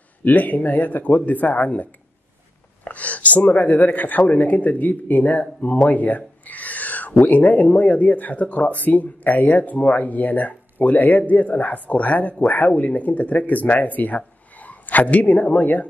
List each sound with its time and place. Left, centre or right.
0.2 s speech: left